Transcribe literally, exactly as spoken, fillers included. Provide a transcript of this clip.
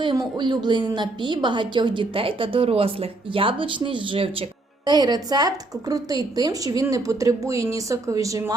Улюблений напій багатьох дітей та дорослих – яблучний живчик. Цей рецепт крутий тим, що він не потребує ні соковижималки,